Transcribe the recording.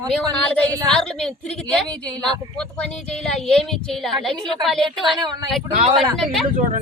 మేము 4-5 సార్లు మేము తిరిగితే మాకు పూత పని చేయలే, ఏమీ చేయలే. 1,00,000 రూపాయలు ఎత్తి కట్టినట్టే.